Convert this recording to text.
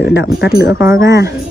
Tự động tắt lửa khóa ga.